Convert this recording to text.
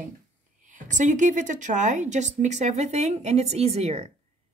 So you give it a try, just mix everything and it's easier.